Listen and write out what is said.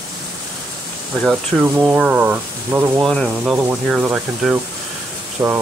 I got two more, or another one and another one here that I can do. So.